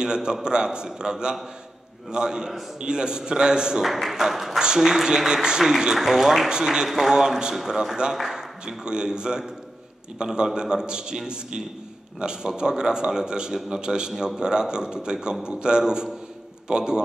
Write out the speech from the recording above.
Ile to pracy, prawda? No i ile stresu. Tak, przyjdzie, nie przyjdzie, połączy, nie połączy, prawda? Dziękuję, Józek. I pan Waldemar Trzciński, nasz fotograf, ale też jednocześnie operator tutaj komputerów, podłącz.